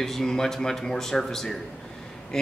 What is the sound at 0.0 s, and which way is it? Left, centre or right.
A man's voice, centre.